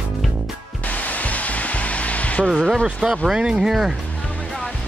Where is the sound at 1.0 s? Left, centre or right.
Left.